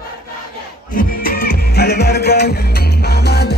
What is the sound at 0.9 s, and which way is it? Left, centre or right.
Music, left.